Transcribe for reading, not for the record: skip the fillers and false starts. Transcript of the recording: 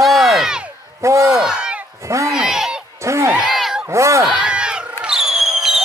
5, 4, 3, 2, 1.